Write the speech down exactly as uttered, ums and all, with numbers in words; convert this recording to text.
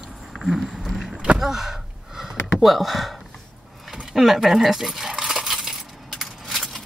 Uh, well, isn't that fantastic?